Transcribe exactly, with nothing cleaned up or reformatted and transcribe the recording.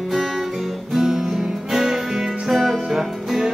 ไม่มีเธอจะ